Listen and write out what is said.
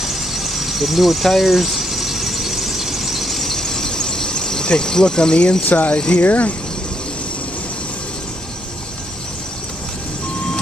With newer tires. Take a look on the inside here.